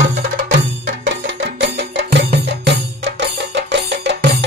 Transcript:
(no speech)